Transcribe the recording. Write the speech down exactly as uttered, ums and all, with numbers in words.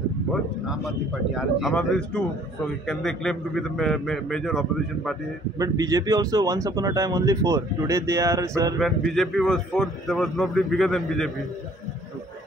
What? Aam Aadmi Party, R G. Aam Aadmi is two. So can they claim to be the ma- ma- major opposition party? But B J P also once upon a time only four. Today they are, sir. But when B J P was four, there was nobody bigger than B J P.